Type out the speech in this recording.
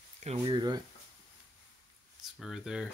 Kind of weird, right? It's right there.